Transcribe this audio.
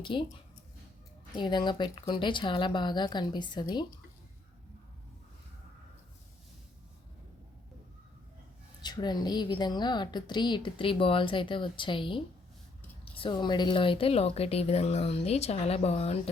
ఈ విధంగా పెట్టుకుంటే చాలా బాగా కనిపిస్తుంది. చూడండి, ఈ విధంగా అటు 3 ఇటు 3 బాల్స్ అయితే వచ్చాయి. సో మిడిల్లో అయితే లాకెట్ ఈ విధంగా ఉంది, చాలా బాగుంటుంది.